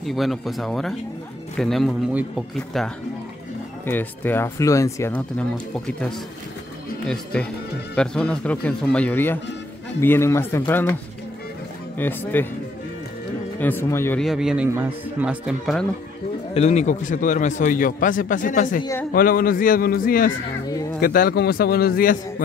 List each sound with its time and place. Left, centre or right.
0.0 s speech: centre
7.3 s speech: centre
12.0 s speech: centre
13.6 s speech: centre
14.2 s speech: centre
16.5 s a man's voice: left